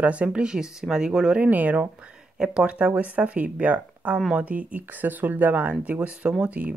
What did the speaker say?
Semplicissima di colore nero e porta questa fibbia a mo' di X sul davanti, questo motivo.